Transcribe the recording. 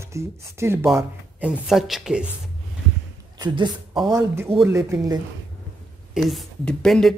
The steel bar in such case. So this all the overlapping length is dependent.